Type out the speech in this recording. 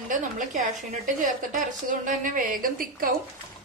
നമ്മൾ കാഷ്യൂനട്ട് ചേർത്തിട്ട് അരച്ചത് കൊണ്ട് തന്നെ വേഗം തിക്കാവും.